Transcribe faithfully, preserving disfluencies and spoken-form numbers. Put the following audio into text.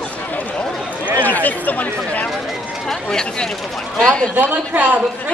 Oh, is this the one from Dallas? Or is this a different one? Now the Villa Crab.